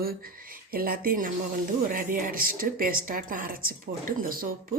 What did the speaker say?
எல்லாத்தையும் நம்ம வந்து ஒரு அடி அடிச்சுட்டு பேஸ்ட்டாட்டம் அரைச்சி போட்டு இந்த சோப்பு.